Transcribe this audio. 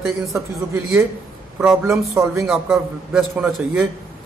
इन सब चीज़ों के लिए प्रॉब्लम सॉल्विंग आपका बेस्ट होना चाहिए।